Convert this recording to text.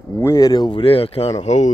Weird over there, kind of hole.